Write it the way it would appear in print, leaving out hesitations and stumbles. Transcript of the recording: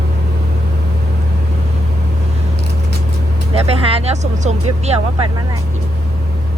เดี๋ยวไปหาแนวสมๆเปรี้ยวๆมาปั่นมานากิน